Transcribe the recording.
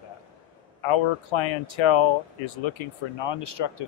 Our clientele is looking for non-destructive